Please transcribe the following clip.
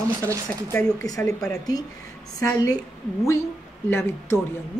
Vamos a ver, Sagitario, qué sale para ti. Sale Win, la victoria.